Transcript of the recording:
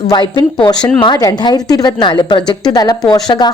Vypin portion മാ 2024 project തല.